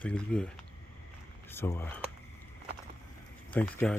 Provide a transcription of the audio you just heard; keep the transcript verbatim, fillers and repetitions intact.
Everything is good. So, uh, thanks, guys.